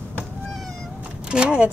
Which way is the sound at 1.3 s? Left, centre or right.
Centre.